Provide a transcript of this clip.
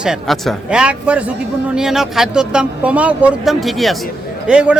আচ্ছা। একবারে ঝুঁকিপূর্ণ নিয়ে নাও, খাদ্যের দাম কমাও, গরুর দাম ঠিকই আছে। এই গরু।